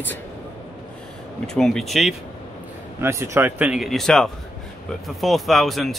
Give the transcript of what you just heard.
Which won't be cheap unless you try printing it yourself. But for 4,000